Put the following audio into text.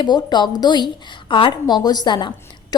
দেবো টক দই আর মগজদানা।